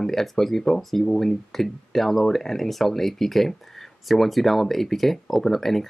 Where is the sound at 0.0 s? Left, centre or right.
Centre.